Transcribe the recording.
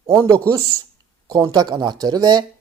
19 kontak anahtarı ve